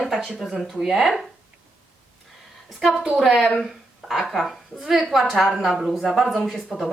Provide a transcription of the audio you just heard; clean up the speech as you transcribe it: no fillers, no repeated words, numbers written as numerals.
Tak się prezentuje. Z kapturem, taka zwykła czarna bluza, bardzo mu się spodoba.